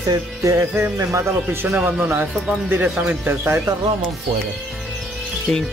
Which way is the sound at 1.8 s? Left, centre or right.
Right.